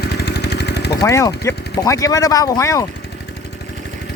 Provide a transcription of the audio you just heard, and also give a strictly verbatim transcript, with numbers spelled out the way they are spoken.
บอกหอยเอาเก็บบอกหอยเก็บไว้นะบ้าบอกหอยเอา